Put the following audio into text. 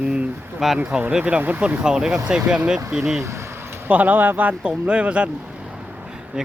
หว่านข้าวเลยพี่น้อง เพิ่นพ่นข้าวเลยครับ ใส่เครื่องเลยปีนี้ พอแล้วว่าหว่านตมเลยว่าซั่น นี่